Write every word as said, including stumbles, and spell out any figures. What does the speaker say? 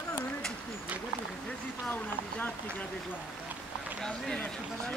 Però non è difficile, capito? Se si fa una didattica adeguata, almeno si fa.